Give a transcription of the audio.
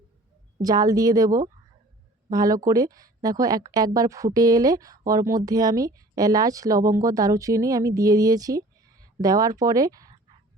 জাল দিয়ে দেব ভালো করে। দেখো একবার ফুটে এলে ওর মধ্যে আমি এলাচ, লবঙ্গ, দারুচিনি আমি দিয়ে দিয়েছি। দেওয়ার পরে।